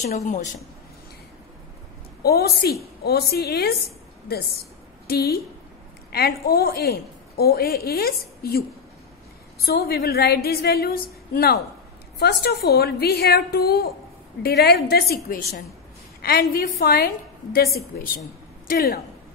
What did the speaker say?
Of motion. OC is this T, and OA is U. So we will write these values. Now first of all we have to derive this equation and we find this equation till now.